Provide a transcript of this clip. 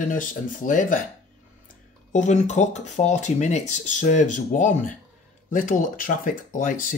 And flavour. Oven cook 40 minutes, serves one. Little traffic light.